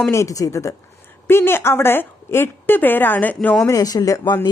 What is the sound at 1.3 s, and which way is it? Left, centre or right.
Speech, left.